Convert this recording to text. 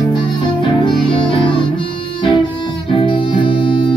(no speech)